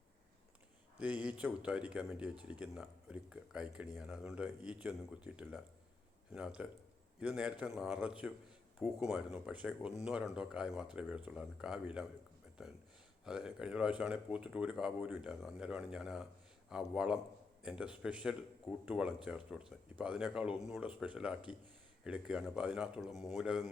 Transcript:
ഇത് ഈച്ച കുത്താതിരിക്കാൻ വേണ്ടി വെച്ചിരിക്കുന്ന ഒരു കായ്ക്കണിയാണ്. അതുകൊണ്ട് ഈച്ചയൊന്നും കുത്തിയിട്ടില്ല ഇതിനകത്ത്. ഇത് നേരത്തെ നിറച്ച് പൂക്കുമായിരുന്നു, പക്ഷേ ഒന്നോ രണ്ടോ കായ മാത്രമേ വീഴത്തുള്ളായിരുന്നു. കാ വീഴാൻ പറ്റാൻ. അത് കഴിഞ്ഞ പ്രാവശ്യമാണെങ്കിൽ പൂത്തിട്ട് ഒരു കാ പോലും ഇല്ലായിരുന്നു. അന്നേരമാണ് ഞാൻ ആ വളം, എന്റെ സ്പെഷ്യൽ കൂട്ടുവളം ചേർത്ത് കൊടുത്തത്. ഇപ്പോൾ അതിനേക്കാൾ ഒന്നുകൂടെ സ്പെഷ്യലാക്കി എടുക്കുകയാണ്. അപ്പോൾ അതിനകത്തുള്ള മൂലകങ്ങൾ.